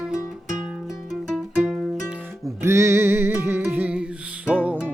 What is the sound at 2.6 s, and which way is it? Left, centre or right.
Music, right.